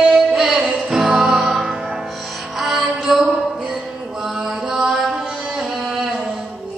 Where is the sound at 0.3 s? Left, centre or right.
Centre.